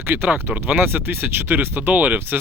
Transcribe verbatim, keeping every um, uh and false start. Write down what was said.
Такий трактор дванадцять тисяч чотириста доларів. Це.